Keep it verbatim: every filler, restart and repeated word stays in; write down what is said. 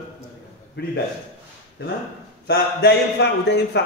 Pre-packed، تمام؟ فده ينفع وده ينفع.